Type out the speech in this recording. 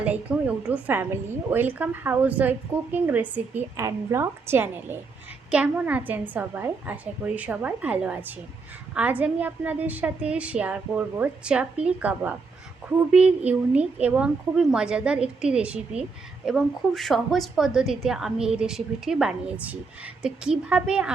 আলাইকুম YouTube family, welcome housewife cooking recipe and blog চ্যানেলে। কেমন আছেন সবাই? আশা করি সবাই ভালো আছেন। আজ আমি আপনাদের সাথে শেয়ার করব চাপলি কাবাব। খুবই ইউনিক এবং খুবই মজাদার একটি রেসিপি এবং খুব সহজ পদ্ধতিতে আমি এই রেসিপিটি বানিয়েছি। তো কিভাবে